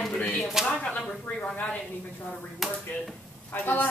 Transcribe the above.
Again, when I got number 3 wrong, I didn't even try to rework it. I just.